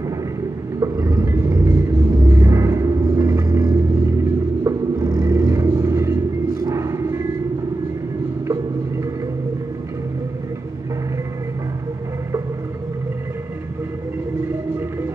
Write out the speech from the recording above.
(no speech)